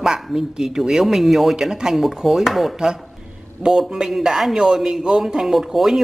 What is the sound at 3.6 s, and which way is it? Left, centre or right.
A man's voice, centre.